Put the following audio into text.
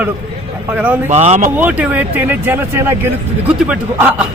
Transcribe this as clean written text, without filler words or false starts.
ఎలా ఉంది? ఓటు వేస్తేనే జనసేన గెలుస్తుంది, గుర్తుపెట్టుకో.